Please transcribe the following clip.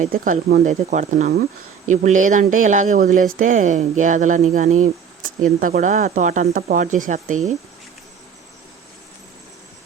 అయితే కలుపు మందు అయితే కొడుతున్నాము. ఇప్పుడు లేదంటే ఇలాగే వదిలేస్తే గేదెలని కానీ ఇంత కూడా తోట అంతా పాడు చేసేస్తాయి.